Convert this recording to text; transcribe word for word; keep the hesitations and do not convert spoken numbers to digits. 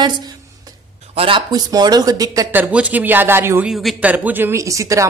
और आपको इस मॉडल को देखकर तरबूज की भी याद आ रही होगी, क्योंकि तरबूज में भी इसी तरह।